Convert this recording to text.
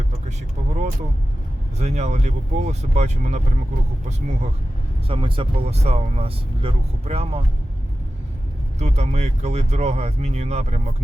Показчик повороту. Зайняли ліву полосу, бачимо напрямок руху по смугах. Саме ця полоса у нас для руху прямо. Тут ми, коли дорога змінює напрямок,